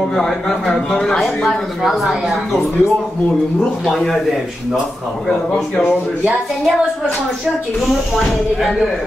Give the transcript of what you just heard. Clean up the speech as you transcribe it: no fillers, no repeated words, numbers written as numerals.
Abi ayıp, ben hayatımda böyle bir şey Ayıp kardeş görmedim ya. Vallahi ya. Bizim dostumuz. Yok mu yumruk manyağı diyeyim şimdi, az kaldı. Abi bak ya abi. Ya sen ne boş boş konuşuyorsun ki, yumruk manyağı diyeceğim. Emre.